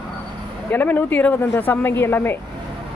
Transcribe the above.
எல்லாமே 120 இந்த சம்மங்கி எல்லாமே.